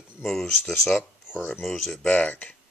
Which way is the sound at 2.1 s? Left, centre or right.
Left.